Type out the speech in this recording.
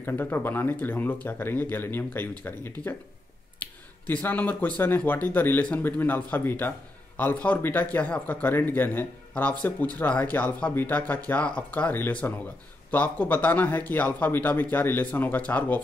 Semiconductor बनाने के लिए हम लोग क्या करेंगे, गैलेनियम का यूज करेंगे, ठीक है। तीसरा नंबर क्वेश्चन है what is the relation between alpha beta. Alpha और बीटा क्या है, आपका करंट गेन है, और आपसे पूछ रहा है कि अल्फा बीटा का क्या आपका रिलेशन होगा। तो आपको बताना है कि अल्फा बीटा में क्या रिलेशन होगा। चार।